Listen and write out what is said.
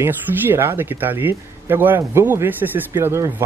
A sujeirada que tá ali. E agora vamos ver se esse aspirador